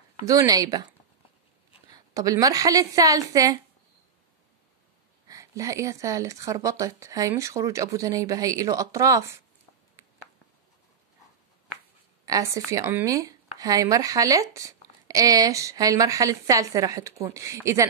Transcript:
ذنيبة. طب المرحلة الثالثة، لا يا ثالث خربطت، هاي مش خروج أبو ذنيبة، هاي له أطراف. آسف يا أمي، هاي مرحلة إيش؟ هاي المرحلة الثالثة راح تكون. إذا.